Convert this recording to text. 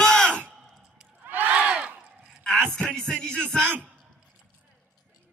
アスカ2023。